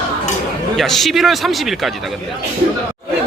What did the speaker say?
야, 11월 30일까지다 근데.